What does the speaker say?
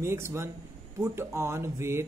Makes one put on weight.